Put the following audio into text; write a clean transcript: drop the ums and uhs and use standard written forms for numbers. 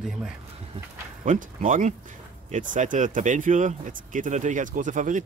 Und morgen? Jetzt seid ihr Tabellenführer, jetzt geht er natürlich als großer Favorit.